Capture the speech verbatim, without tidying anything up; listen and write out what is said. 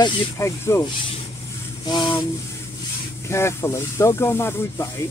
Set your pegs up um, carefully. Don't go mad with bait.